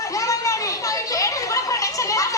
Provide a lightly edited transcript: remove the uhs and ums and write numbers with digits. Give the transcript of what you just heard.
ఏమన్నారు? లేడీస్ కూడా ప్రొటెక్షన్.